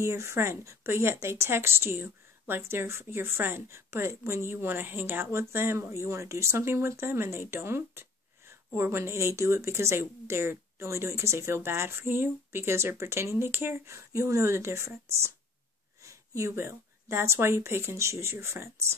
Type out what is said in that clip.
Your friend, but yet they text you like they're your friend, but when you want to hang out with them or you want to do something with them and they don't, or when they do it because they're only doing it because they feel bad for you, because they're pretending to care, you'll know the difference. You will. That's why you pick and choose your friends.